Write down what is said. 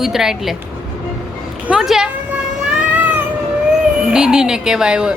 ઉતરા એટલે શું છે? દીદીને કહેવાય.